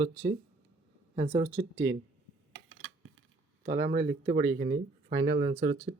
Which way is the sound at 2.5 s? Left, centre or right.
Right.